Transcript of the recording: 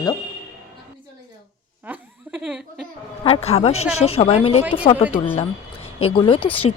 আর খাবার শেষে সবাই মিলে একটু ফটো তুললাম। এগুলোই তো স্মৃতি।